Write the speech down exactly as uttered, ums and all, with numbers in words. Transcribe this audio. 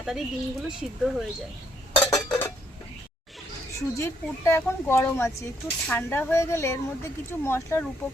তাড়াতাড়ি ডিমগুলো সিদ্ধ হয়ে যায়। সুজির পুরটা এখন গরম আছে, একটু ঠান্ডা হয়ে গেলে এর মধ্যে কিছু মশলার উপ।